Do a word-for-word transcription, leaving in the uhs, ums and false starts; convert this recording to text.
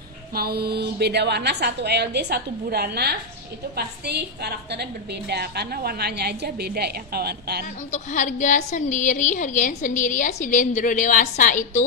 Mau beda warna, satu L D satu Burana, itu pasti karakternya berbeda karena warnanya aja beda ya kawan kan. Untuk harga sendiri, harganya sendiri ya si dendro dewasa itu.